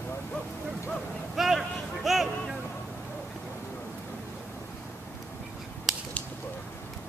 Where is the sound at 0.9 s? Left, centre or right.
Centre.